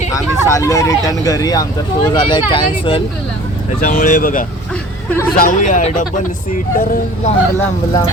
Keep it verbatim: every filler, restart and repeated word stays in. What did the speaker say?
आम्ही चाललोय रिटर्न घरी. आमचा शो झालाय कॅन्सल, त्याच्यामुळे बघा, जाऊया डबल सीटर लांब लांब लांब.